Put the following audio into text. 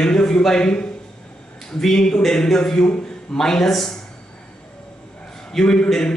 Derivative of u by v, v into derivative of u minus u into derivative.